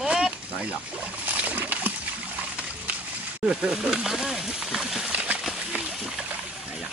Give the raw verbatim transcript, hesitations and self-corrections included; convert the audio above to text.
ไหนล่ะ ไหนล่ะ